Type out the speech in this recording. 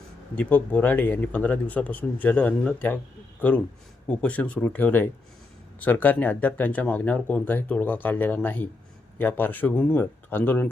दीपक बोराडे यांनी 15 दिवसापासून जल अन्न त्याग करून उपोषण सुरू ठेवलं आहे. सरकारने अद्याप त्यांच्या मागण्यावर कोणताही तोडगा काढलेला नाही. या पार्श्वभूमीवर आंदोलन.